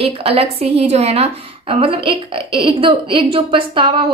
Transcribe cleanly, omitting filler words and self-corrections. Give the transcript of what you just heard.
एक अलग से ही जो है ना, मतलब एक जो पछतावा।